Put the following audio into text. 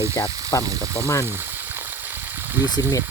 จากปั๊มก็ประมาณ 20 เมตร